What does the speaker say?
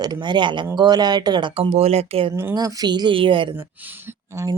ഒരുമാതിരി അലങ്കോലമായിട്ട് കിടക്കും പോലെയൊക്കെ ഒന്ന് ഫീൽ ചെയ്യുമായിരുന്നു.